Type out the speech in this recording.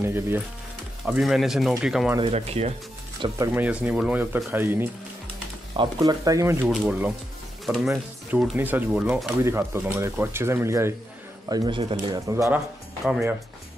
के लिए। अभी मैंने इसे नो की कमांड दे रखी है, जब तक मैं यस नहीं बोलूँगा जब तक खाएगी नहीं। आपको लगता है कि मैं झूठ बोल रहा हूँ, पर मैं झूठ नहीं सच बोल रहा हूँ। अभी दिखाता हूँ मैं, देखो अच्छे से मिल गया। अभी मैं इसे ले जाता हूँ। ज़ारा कम यार।